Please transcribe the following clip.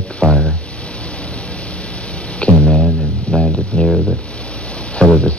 Fire came in and landed near the head of the